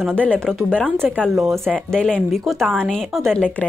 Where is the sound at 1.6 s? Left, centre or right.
Centre.